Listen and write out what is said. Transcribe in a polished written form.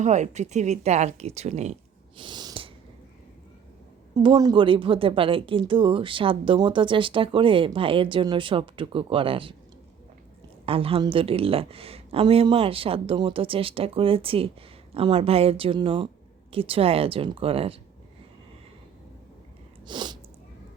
হয় পৃথিবীতে আর কিছু নেই। বোন গরিব হতে পারে, কিন্তু সাধ্যমতো চেষ্টা করে ভাইয়ের জন্য সবটুকু করার। আলহামদুলিল্লাহ, আমি আমার সাধ্যমতো চেষ্টা করেছি আমার ভাইয়ের জন্য কিছু আয়োজন করার।